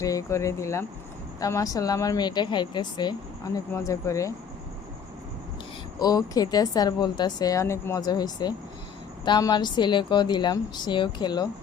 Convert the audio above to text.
Tray করে দিলাম। তা মাশাআল্লাহ আমার মেয়েটা খাইতেছে অনেক মজা করে। ও খেতেছে আর বলতেছে অনেক মজা হয়েছে। তা আমার ছেলেকেও দিলাম, সেও খেলো।